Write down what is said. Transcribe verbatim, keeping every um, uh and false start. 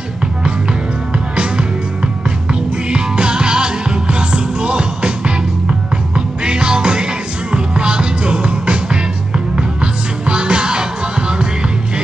We glided across the floor, made our way through a private door. I soon find out what I really care.